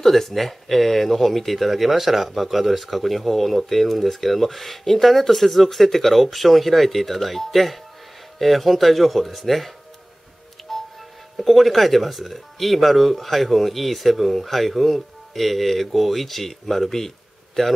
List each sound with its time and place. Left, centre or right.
0.0 s speech: centre
10.6 s music: centre
11.3 s a man's voice: centre